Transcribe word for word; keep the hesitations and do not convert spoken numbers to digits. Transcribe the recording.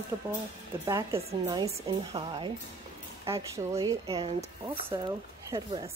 Comfortable. The back is nice and high, actually, and also headrest.